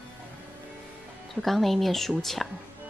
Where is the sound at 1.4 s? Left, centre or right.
Centre.